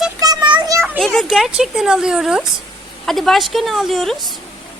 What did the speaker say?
Gerçekten alıyor muyuz? Evet, gerçekten alıyoruz. Hadi başka ne alıyoruz?